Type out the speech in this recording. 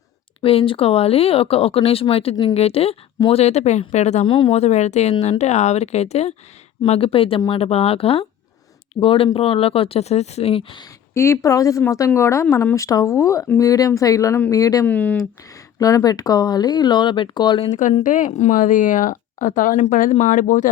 వేయించుకోవాలి. ఒక నిమిషం అయితే దీనికైతే మూత అయితే పెడదాము. మూత పెడితే ఏంటంటే ఆవిరికైతే మగ్గిపోయిద్ది అన్నమాట బాగా. గోల్డెన్ బ్రౌన్లోకి వచ్చేసేసి ఈ ప్రాసెస్ మొత్తం కూడా మనం స్టవ్ మీడియం సైజులోనే మీడియంలోనే పెట్టుకోవాలి, లోలో పెట్టుకోవాలి. ఎందుకంటే మాది తాలింపు అనేది మాడిపోతే.